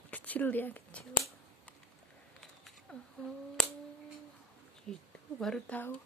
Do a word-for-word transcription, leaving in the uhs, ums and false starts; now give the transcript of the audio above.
Kecil ya, kecil. Oh, gitu, baru tahu.